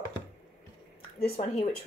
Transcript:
This one here, which